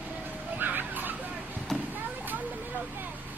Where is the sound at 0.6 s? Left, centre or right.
Right.